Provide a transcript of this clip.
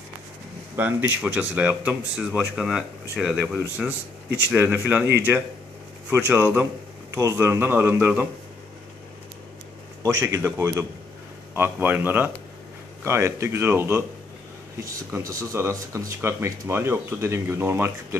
Ben diş fırçasıyla yaptım. Siz başka ne şeyler de yapabilirsiniz. İçlerini filan iyice fırçaladım. Tozlarından arındırdım. O şekilde koydum akvaryumlara. Gayet de güzel oldu. Hiç sıkıntısız. Zaten sıkıntı çıkartma ihtimali yoktu. Dediğim gibi normal küpleri.